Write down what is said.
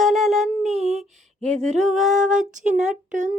కలలన్నీ ఎదురుగా వచ్చినట్టుంది.